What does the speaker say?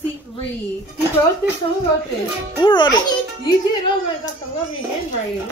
Read. Who wrote this? Who wrote this? Who wrote it? You did. Oh my gosh, I love your handwriting.